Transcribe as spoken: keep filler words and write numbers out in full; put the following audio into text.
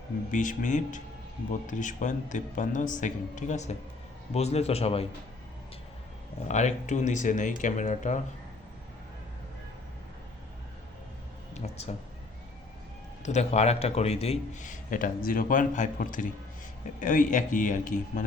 বিশ মিনিট বত্রিশ পয়েন্ট তেপ্পান্ন সেকেন্ড, ঠিক আছে? বুঝলে তো সবাই? আরেকটু নিচে নেই ক্যামেরাটা। আচ্ছা, তো দেখো আর একটা করেই দিই, এটা zero point five four three, ওই একই আর কি, মানে।